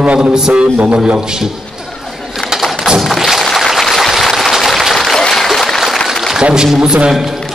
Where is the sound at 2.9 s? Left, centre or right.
Centre.